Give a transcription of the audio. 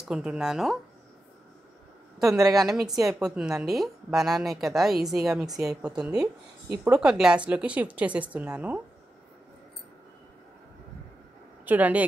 చేసుకుంటున్నాను. తొందరగానే మిక్సీ అయిపోతుందండి, బనానే కదా, ఈజీగా మిక్సీ అయిపోతుంది. ఇప్పుడు ఒక గ్లాస్లోకి షిఫ్ట్ చేసేస్తున్నాను. చూడండి.